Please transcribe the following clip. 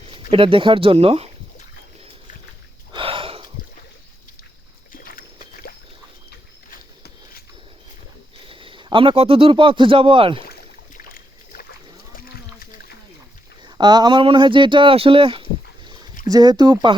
এটা দেখার জন্য। আমরা কত দূর পথ যাব আর? আমার মনে হয় যে এটা আসলে যেহেতু পাহাড়।